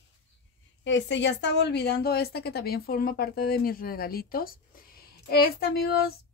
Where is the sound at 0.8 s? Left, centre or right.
Left.